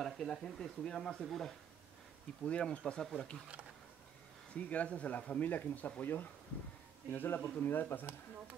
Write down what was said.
Para que la gente estuviera más segura y pudiéramos pasar por aquí. Sí, gracias a la familia que nos apoyó y nos dio la oportunidad de pasar.